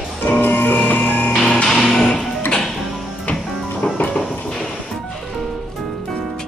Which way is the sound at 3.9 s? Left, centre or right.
Left.